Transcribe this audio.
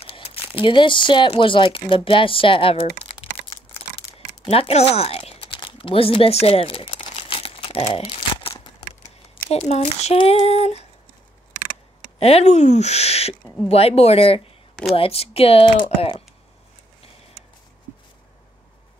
This set was like the best set ever. Not gonna lie, was the best set ever. Hitmonchan. And whoosh, white border. Let's go. Alright.